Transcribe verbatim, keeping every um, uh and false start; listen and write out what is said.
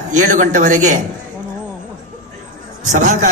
ಏಳು ಗಂಟೆವರೆಗೆ ಸಭಾ.